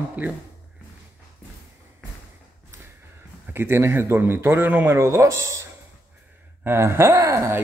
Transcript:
Amplio. Aquí tienes el dormitorio número 2. Ajá.